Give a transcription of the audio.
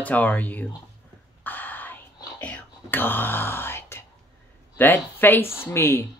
What are you? I am God. Then face me.